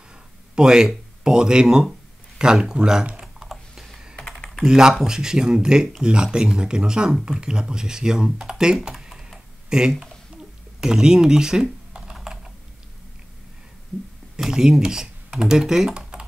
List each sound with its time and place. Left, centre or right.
0.6 s speech: centre
3.3 s typing: centre
4.3 s typing: centre
4.6 s speech: centre
9.0 s typing: centre
10.8 s computer keyboard: centre
14.4 s speech: centre